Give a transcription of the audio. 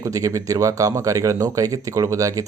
ಕುದಿಗೆ ಬಿದ್ದಿರುವ ಕಾಮಗಾರಿಗಳನ್ನು ಕೈಗೆತ್ತಿಕೊಳ್ಳುವುದಾಗಿ.